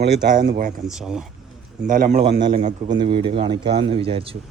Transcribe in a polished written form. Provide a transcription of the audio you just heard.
നമ്മൾ താഴെ പോയേക്കാം ഇൻഷാ അല്ലാ. എന്തായാലും നമ്മൾ വന്നാലും നിങ്ങൾക്കൊക്കെ ഒന്ന് വീഡിയോ കാണിക്കാമെന്ന് വിചാരിച്ചു.